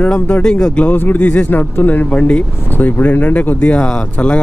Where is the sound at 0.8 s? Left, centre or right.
Left.